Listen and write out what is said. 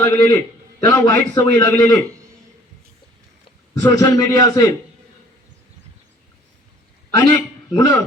लागलेले, त्यांना वाईट सवयी लागलेले, सोशल मीडिया असेल, अनेक मुलं.